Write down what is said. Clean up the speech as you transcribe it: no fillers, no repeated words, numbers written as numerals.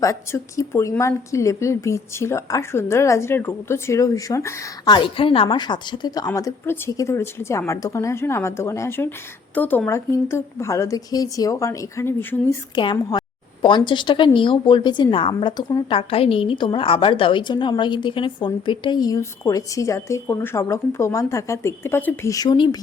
পাচ্ছ কি পরিমাণ কি লেভেলের ভিড় ছিল, আর সুন্দর লাগছিল, রোদও ছিল ভীষণ। আর এখানে নামার সাথে সাথে তো আমাদের পুরো ছেঁকে ধরেছিল যে আমার দোকানে আসুন, আমার দোকানে আসুন। তো তোমরা কিন্তু ভালো দেখেই যেও, কারণ এখানে ভীষণই স্ক্যাম হয়। 50 টাকা নিয়েও বলবে যে না, আমরা তো কোনো টাকাই নিইনি, তোমরা আবার দাও। এই জন্য আমরা কিন্তু এখানে ফোনপেটাই ইউজ করেছি, যাতে কোনো সব রকম প্রমাণ থাকে। আর দেখতে পাচ্ছ ভীষণই।